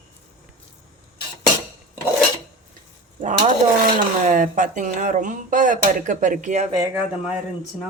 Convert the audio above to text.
சாதம் நம்ம பார்த்திங்கன்னா ரொம்ப பருக்க பருக்கையாக வேகாத மாதிரி இருந்துச்சுன்னா.